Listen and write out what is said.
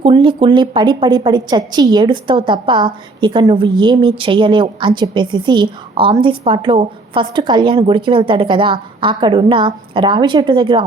కుల్లి కుల్లి పడి పడి పడి చచ్చి ఏడుస్తావు తప్ప ఇక నువ్వు ఏమీ చెయ్యలేవు అని చెప్పేసి ఆన్ the స్పాట్లో ఫస్ట్ కళ్యాణ్ గుడికి వెళ్తాడు కదా, అక్కడున్న రావి చెట్టు దగ్గర.